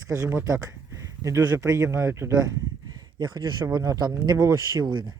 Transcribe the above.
Скажімо так, не дуже приємно туди. Я хочу, щоб воно там не було щілин.